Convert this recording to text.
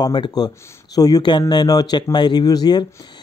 Cometco. So you can check my reviews here.